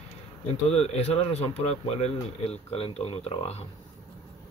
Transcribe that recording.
Entonces, esa es la razón por la cual el calentón no trabaja.